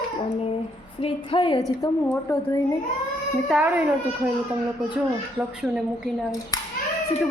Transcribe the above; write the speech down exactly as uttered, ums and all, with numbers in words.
અને ફ્રી થઈ હજી તો હું ઓટો ધોઈને, મેં તાળું નહોતું ખોલ્યું. તમે લોકો જો, લક્ષુને મૂકીને આવી સીધું.